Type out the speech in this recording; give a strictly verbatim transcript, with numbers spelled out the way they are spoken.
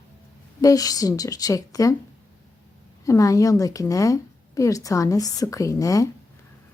beş zincir çektim. Hemen yanındakine bir tane sık iğne.